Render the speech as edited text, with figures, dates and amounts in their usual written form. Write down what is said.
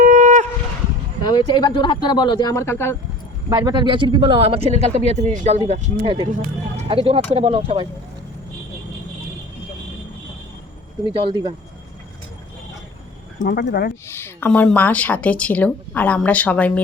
হয়েছে। এবার জোর হাত করে বলো যে আমার কালকার বাইর বেটার বিয়া, শিল্পী বলো, আমার ছেলের কালকে বিয়ে, তুমি জল দিবা। হ্যাঁ দেখো, আগে জোর হাত করে বলো সবাই, তুমি জল দিবা। আমার মা সাথে ছিল আর আমরা সবাই মিলে।